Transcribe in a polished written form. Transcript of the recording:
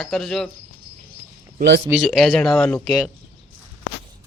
કરજો. પ્લસ બીજું એ જણાવવાનું કે.